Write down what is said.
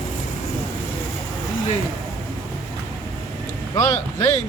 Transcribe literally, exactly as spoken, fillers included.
Ka lei.